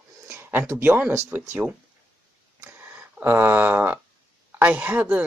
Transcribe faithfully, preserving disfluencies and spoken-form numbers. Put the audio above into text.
And to be honest with you, uh, I hadn't.